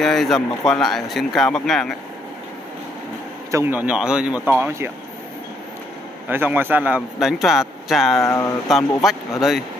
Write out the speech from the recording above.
Cái dầm mà qua lại ở trên cao bắc ngang ấy, trông nhỏ nhỏ thôi nhưng mà to lắm chị ạ. Đấy, xong ngoài ra là đánh trà toàn bộ vách ở đây.